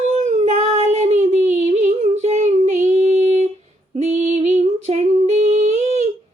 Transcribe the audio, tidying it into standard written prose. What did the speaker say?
ఉండాలని దీవించండి, దీవించండి.